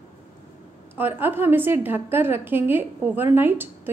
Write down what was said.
और अब हम इसे ढककर रखेंगे ओवरनाइट। तो